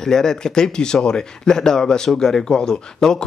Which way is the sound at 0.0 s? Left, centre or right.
Centre.